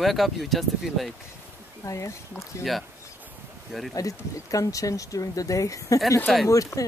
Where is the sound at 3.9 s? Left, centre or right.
Left.